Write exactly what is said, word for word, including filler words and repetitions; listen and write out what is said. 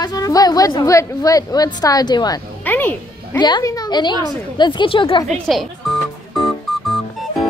What what what what what style do you want? Any. Yeah? Any? Let's get you a graphic tee.